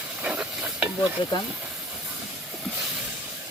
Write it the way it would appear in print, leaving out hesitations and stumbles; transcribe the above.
போட்டிருக்கேன்.